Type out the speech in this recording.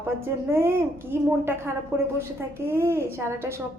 পাপার জন্যে কি মনটা খারাপ করে বসে থাকে সারাটা সপ্তাহ।